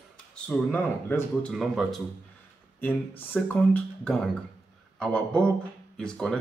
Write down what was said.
So now let's go to number 2. In second gang, our bulb is connected.